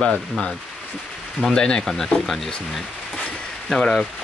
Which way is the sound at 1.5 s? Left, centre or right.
Centre.